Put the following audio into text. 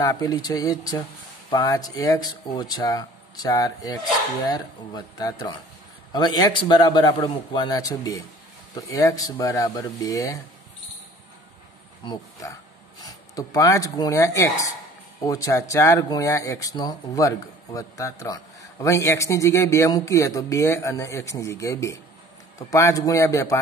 આપેલી છે એ જ છે, 5 એક્સ ઓછા 4 એક્સ સ્ક્વેર વત્તા 3. હવે એક્સ બરાબર આપણે મૂકવાના છે 2, તો એક્સ બરાબર 2 મૂકતા તો 5 ગુણ્યા એક્સ ઓછા 4 ગુણ્યા એક્સનો વર્ગ વત્તા 3. હવે અહીં એક્સની જગ્યાએ 2 મૂકીએ તો 2 અને એક્સની જગ્યાએ 2, તો 5 ગુણ્યા 2.